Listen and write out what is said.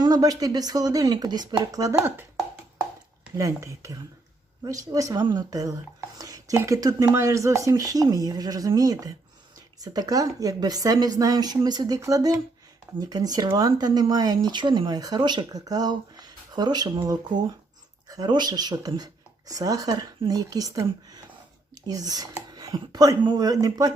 Воно, бачите, без холодильника десь перекладати. Гляньте, яке воно. Бачите, ось вам нутелла. Тільки тут немає ж зовсім хімії, ви ж розумієте? Це така, якби все ми знаємо, що ми сюди кладемо. Ні консерванта немає, нічого немає. Хороше какао, хороше молоко, хороше, що там, сахар, не якийсь там із пальмового, не пальмового.